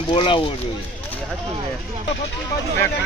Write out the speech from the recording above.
બોલાવવો જોઈએ.